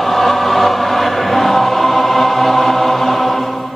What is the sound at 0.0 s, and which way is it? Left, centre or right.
Choir, centre.